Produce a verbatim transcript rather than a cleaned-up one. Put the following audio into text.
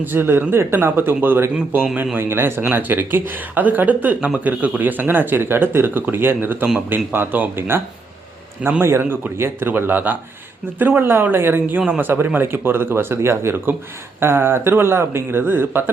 அஞ்சுலேருந்து எட்டு நாற்பத்தி ஒம்பது வரைக்குமே போகுமேன்னு வைங்களேன் சங்கனாச்சேரிக்கு. அதுக்கு அடுத்து நமக்கு இருக்கக்கூடிய, சங்கனாச்சேரிக்கு அடுத்து இருக்கக்கூடிய நிறுத்தம் அப்படின்னு பார்த்தோம் அப்படின்னா நம்ம இறங்கக்கூடிய திருவல்லா தான். இந்த திருவல்லாவில் இறங்கியும் நம்ம சபரிமலைக்கு போகிறதுக்கு வசதியாக இருக்கும். திருவல்லா அப்படிங்கிறது பத்து.